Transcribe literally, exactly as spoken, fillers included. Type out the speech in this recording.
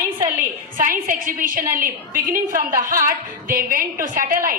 Science ಅಲ್ಲಿ, science exhibition ಅಲ್ಲಿ, beginning from the heart they went to satellite.